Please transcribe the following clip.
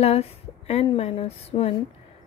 Plus n minus 1.